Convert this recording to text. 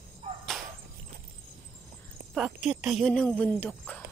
Paakyat tayo ng bundok.